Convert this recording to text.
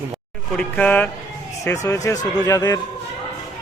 পরীক্ষা শেষ হয়েছে, শুধু যাদের।